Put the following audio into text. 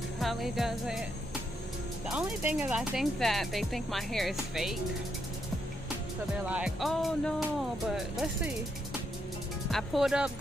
Probably does it. The only thing is I think that they think my hair is fake. So they're like, oh no, but let's see. I pulled up.